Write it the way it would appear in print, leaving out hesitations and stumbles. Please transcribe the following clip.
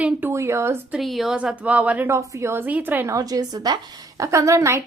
In 2 years, 3 years ಅಥವಾ 1.5 years ಈ ತರ ಎನರ್ಜೀಸ್ ಇದೆ. ಯಾಕಂದ್ರೆ ನೈಟ್.